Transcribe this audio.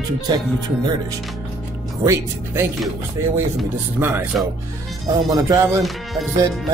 Too techy, you're too nerdish. Great, thank you. Stay away from me. This is mine. So when I'm traveling, like I said,